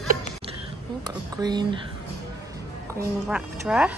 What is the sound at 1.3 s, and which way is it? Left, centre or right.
Speech, centre.